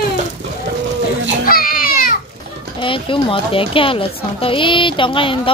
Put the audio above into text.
Ê, chú mỏ tía kia là xong tao ít cho ngay.